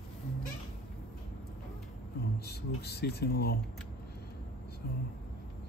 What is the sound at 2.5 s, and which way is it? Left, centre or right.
Speech, left.